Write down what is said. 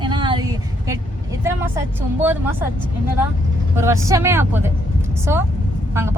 ஏன்னா அது எத்தனை மாதம் ஆச்சு? 9 மாதம் ஆச்சு. என்னடா ஒரு வருஷமே ஆகுது. ஸோ வாங்க.